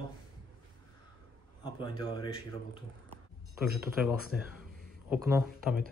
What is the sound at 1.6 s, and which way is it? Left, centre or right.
Speech, centre.